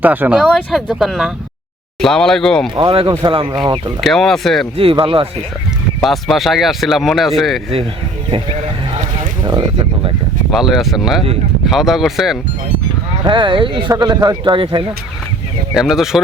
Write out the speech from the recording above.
আসে না। কেউই সাহায্য কর না। সালাম আলাইকুম। ওয়ালাইকুম সালাম রহমতুল্লাহ। কেমন আছেন? জি ভালো আছি স্যার। 5 মাস আগে আসছিলাম, মনে আছে? জি, ভালোই আছেন না? জি। খাওয়া দাওয়া করছেন? হ্যাঁ, এই সকালে খাওয়া একটু আগে খাই না। এমনি তো শরীর।